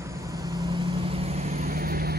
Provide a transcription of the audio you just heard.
(no speech)